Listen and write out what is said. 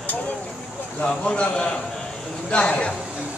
Lah, mo dah, dah.